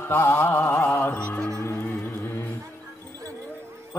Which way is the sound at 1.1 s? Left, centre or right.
Centre.